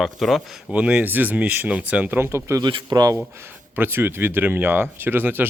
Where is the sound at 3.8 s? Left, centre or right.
Right.